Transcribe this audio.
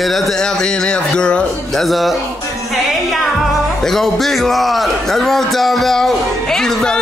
Yeah, that's the FNF girl. That's up. Hey, y'all. They go Big Lord. That's what I'm talking about.